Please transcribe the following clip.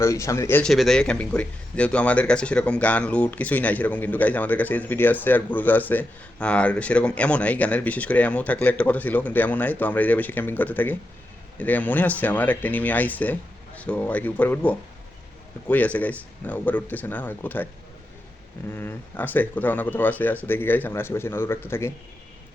ওই সামনের এল শেপে যাইয়ে ক্যাম্পিং করি, যেহেতু আমাদের কাছে সেরকম গান লুট কিছুই নাই সেরকম। কিন্তু গাইস আমাদের কাছে এসবিডি আছে আর গ্রোজা আছে, আর সেরকম এমন নাই গানের, বিশেষ করে এমও থাকলে একটা কথা ছিল, কিন্তু এমন নাই। তো আমরা এই জায়গায় বেশি ক্যাম্পিং করতে থাকি। এই জায়গায় মনে হচ্ছে আমার একটা এনিমি আইছে। সো I কি উপরে উঠবো? কই আছে গাইস? না উপরে উঠতেছে না, ওই কোথায় আছে, কোথাও না কোথাও আছে, আছে দেখি গাইস, আমরা আশেপাশে নজর রাখতে থাকি।